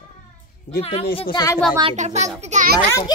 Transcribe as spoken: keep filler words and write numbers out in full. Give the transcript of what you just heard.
Gift में इसको subscribe दे दीजिएगा, लाइक।